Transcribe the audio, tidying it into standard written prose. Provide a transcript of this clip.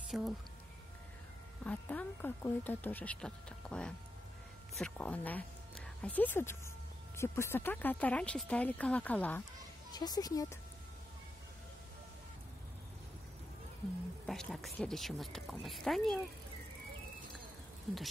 Костел. А там какое-то тоже что-то такое церковное. А здесь вот где пустота, когда-то раньше стояли колокола. Сейчас их нет. Пошла к следующему такому зданию. Он тоже.